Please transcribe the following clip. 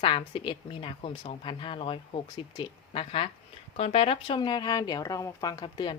31 มีนาคม 2567 นะคะ ก่อนไปรับชมแนวทางเดี๋ยวเรามาฟังคำเตือน